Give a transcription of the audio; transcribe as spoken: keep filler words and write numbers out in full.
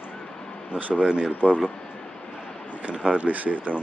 No se ve ni el pueblo. You can hardly see it down.